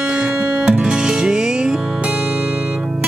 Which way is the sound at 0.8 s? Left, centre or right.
Centre.